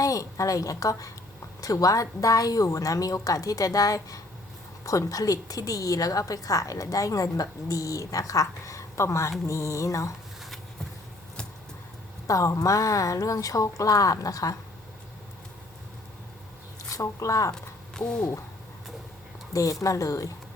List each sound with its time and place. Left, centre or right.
0.0 s a woman's voice: left
12.3 s a woman's voice: left
16.9 s a woman's voice: left
17.5 s speech: centre
19.5 s a woman's voice: left